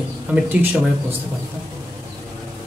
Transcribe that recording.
আমি ঠিক সময়ে পৌঁছতে পারতাম।